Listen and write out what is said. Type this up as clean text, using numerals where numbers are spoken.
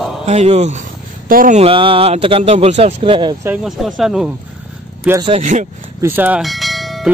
Ayo, tolonglah tekan tombol subscribe. Saya ngos-ngosan oh. Biar saya bisa.